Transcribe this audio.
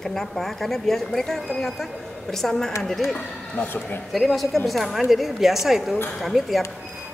Kenapa? Karena biasa mereka ternyata bersamaan. Jadi masuknya bersamaan. Jadi biasa itu kami tiap